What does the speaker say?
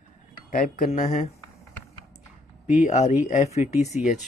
Type करना है PREFETCH।